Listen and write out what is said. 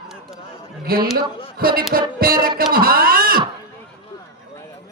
గెల్లుకొని కొట్టే రకమా.